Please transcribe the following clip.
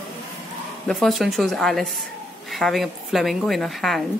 The first one shows Alice having a flamingo in her hand.